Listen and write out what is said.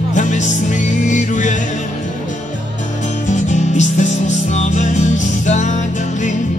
Da me smiruje, iste smo snove sanjali.